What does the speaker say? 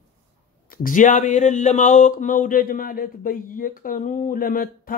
እግዚአብሔርን ለማወቅ መውደድ ማለት በየቀኑ ለመታ